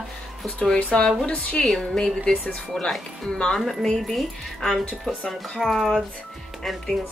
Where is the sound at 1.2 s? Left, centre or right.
Left.